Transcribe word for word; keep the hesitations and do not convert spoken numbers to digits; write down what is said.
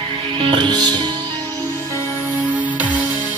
Rising.